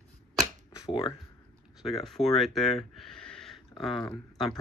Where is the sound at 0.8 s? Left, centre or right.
Centre.